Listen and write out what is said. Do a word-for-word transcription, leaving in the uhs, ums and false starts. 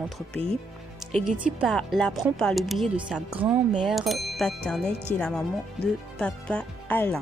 Notre pays. Et Getty l'apprend par le biais de sa grand-mère paternelle qui est la maman de Papa Alain.